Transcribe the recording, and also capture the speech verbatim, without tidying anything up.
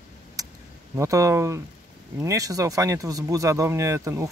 No to mniejsze zaufanie to wzbudza do mnie ten.